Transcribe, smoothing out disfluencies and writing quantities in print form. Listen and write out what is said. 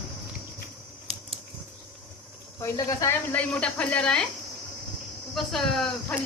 पहिलं कसं आहे, लई मोठ्या फल्यार आहे, खूपच. फल.